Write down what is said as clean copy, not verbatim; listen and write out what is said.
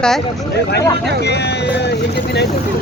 काय?